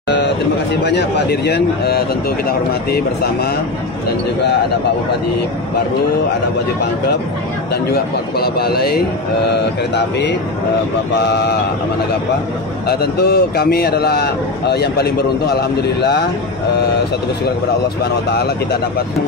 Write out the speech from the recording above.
Terima kasih banyak Pak Dirjen, tentu kita hormati bersama, dan juga ada Pak Bupati Baru, ada Bupati Pangkep, dan juga Pak Kepala Balai Kereta Api, Bapak Ahmad Nagapa. Tentu kami adalah yang paling beruntung, alhamdulillah, suatu kesyukuran kepada Allah Subhanahu Wa Taala kita dapat.